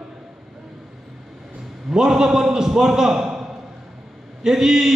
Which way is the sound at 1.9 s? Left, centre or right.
Centre.